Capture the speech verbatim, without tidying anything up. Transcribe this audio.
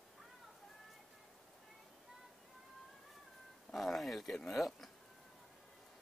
Oh, now he's getting up.